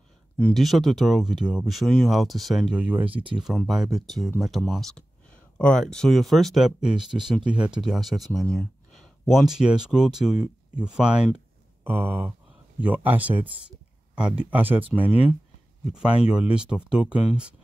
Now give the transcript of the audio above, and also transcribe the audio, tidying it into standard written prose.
In this short tutorial video, I'll be showing you how to send your USDT from Bybit to MetaMask. Alright, so your first step is to simply head to the assets menu. Once here, scroll till you find your assets at the assets menu. You'd find your list of tokens.